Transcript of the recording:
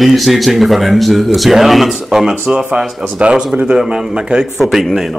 Lige se tingene fra den anden side. Og så kan man lige. Og man sidder faktisk, altså der er jo selvfølgelig det der, man kan ikke få benene ind.